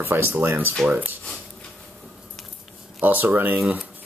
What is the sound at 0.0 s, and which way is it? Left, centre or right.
Speech, right.